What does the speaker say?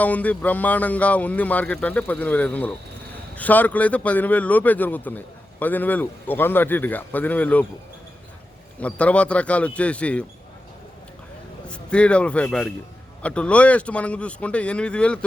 ఉంది, బ్రహ్మాండంగా ఉంది మార్కెట్ అంటే 15,500. షార్కులు అయితే 15,000 లోపే జరుగుతున్నాయి. 15,000 ఒక 100 అటు ఇటుగా 15,000 లోపు. తర్వాత రకాలు వచ్చేసి 355 బ్యాడ్కి అటు లోయెస్ట్ మనం చూసుకుంటే 8,000.